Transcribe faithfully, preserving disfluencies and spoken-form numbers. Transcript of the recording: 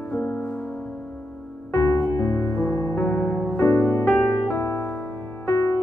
(no speech)